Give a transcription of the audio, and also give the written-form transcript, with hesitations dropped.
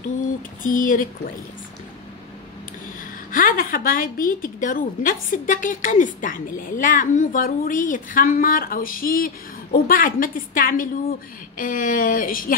كتير كويس. هذا حبايبي تقدروا بنفس الدقيقة نستعمله، لا مو ضروري يتخمر أو شيء، وبعد ما تستعملوا.